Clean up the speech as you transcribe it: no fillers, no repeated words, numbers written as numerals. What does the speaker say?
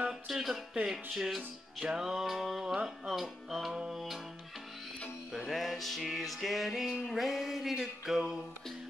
Up to the pictures, Joan. But as she's getting ready to go,